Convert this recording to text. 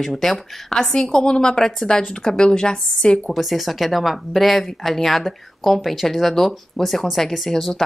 Mesmo tempo, assim como numa praticidade do cabelo já seco, você só quer dar uma breve alinhada com o pente alisador, você consegue esse resultado.